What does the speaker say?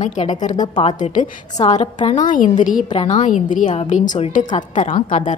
கிடக்கிறத பார்த்துட்டு சார பிரணா எந்திரி பிரணா எந்திரி அப்படின்னு சொல்லிட்டு கத்துறான் கதறான்.